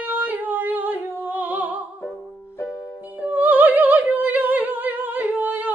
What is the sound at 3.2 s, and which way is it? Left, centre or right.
Opera, right.